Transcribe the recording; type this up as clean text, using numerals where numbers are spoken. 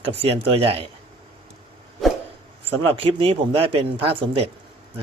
กับเซียนตัวใหญ่ สำหรับคลิปนี้ผมได้เป็นพระสมเด็จนะ